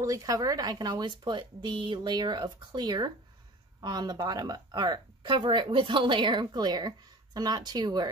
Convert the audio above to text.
Totally covered. I can always put the layer of clear on the bottom, or cover it with a layer of clear. So I'm not too worried.